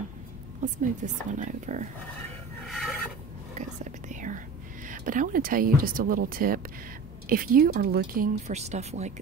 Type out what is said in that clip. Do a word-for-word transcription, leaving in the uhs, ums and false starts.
Let's move this one over. Goes over there. But I want to tell you just a little tip. If you are looking for stuff like